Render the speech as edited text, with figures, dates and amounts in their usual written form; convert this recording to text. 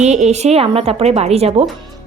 এসেই আমরা তারপরে বাড়ি যাব।